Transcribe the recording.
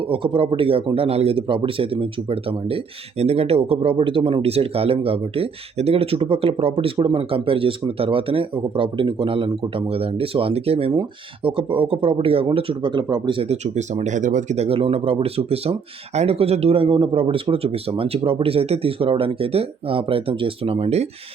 ఒక ప్రాపర్టీ కాకుండా నాలుగైదు ప్రాపర్టీస్ అయితే మేము చూపెడతామండి. ఎందుకంటే ఒక ప్రాపర్టీతో మనం డిసైడ్ కాలేము కాబట్టి, ఎందుకంటే చుట్టుపక్కల ప్రాపర్టీస్ కూడా మనం కంపేర్ చేసుకున్న తర్వాతనే ఒక ప్రాపర్టీని కొనాలనుకుంటాము కదండి. సో అందుకే మేము ఒక ప్రాపర్టీ కాకుండా చుట్టుపక్కల ప్రాపర్టీస్ అయితే చూపిస్తామండి. హైదరాబాద్కి దగ్గరలో ఉన్న ప్రాపర్టీస్ చూపిస్తాం అండ్ కొంచెం దూరంగా ఉన్న ప్రాపర్టీస్ కూడా చూపిస్తాం. మంచి ప్రాపర్టీస్ అయితే తీసుకురావడానికి అయితే ప్రయత్నం చేస్తున్నామండి.